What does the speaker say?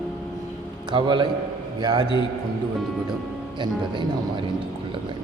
கவலை வியாதியை கொண்டு வந்துவிடும் என்பதை நாம் அறிந்து கொள்ள வேண்டும்.